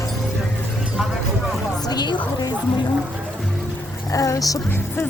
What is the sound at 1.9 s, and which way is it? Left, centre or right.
Speech, left.